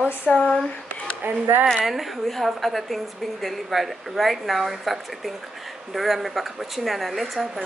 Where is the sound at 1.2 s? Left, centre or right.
Right.